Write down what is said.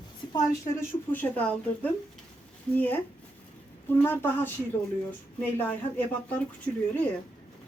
Siparişlere şu poşeti aldırdım. Niye? Bunlar daha şeyli oluyor. Neyli Ayhan? Ebatları küçülüyor ya.